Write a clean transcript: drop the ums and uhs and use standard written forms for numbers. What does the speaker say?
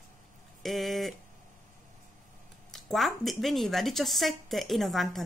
Qua veniva 17,99.